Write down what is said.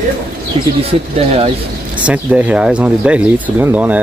Fica de R$ 110. R$ 110, uma de 10 litros, grandona.